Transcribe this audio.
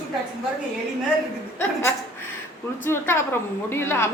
பாருங்க, எலி மாதிரி இருக்குது. குளிச்சு விட்டா அப்புறம் முடியல.